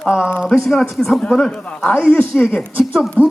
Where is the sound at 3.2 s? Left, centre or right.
Right.